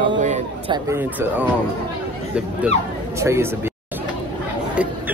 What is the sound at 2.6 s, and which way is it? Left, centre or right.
Speech, centre.